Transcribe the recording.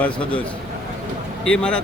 સભાસદો છે એ મારા.